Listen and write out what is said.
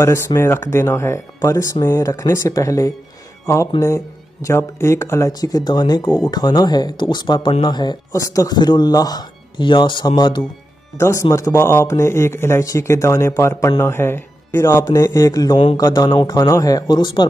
Purse में रख देना है। पर्स में रखने से पहले आपने जब एक इलायची के दाने को उठाना है तो उस पर पढ़ना है अस्तगफिरुल्लाह या समादू। 10 मरतबा आपने एक इलायची के दाने पर पढ़ना है। फिर आपने एक लौंग का दाना उठाना है और उस पर।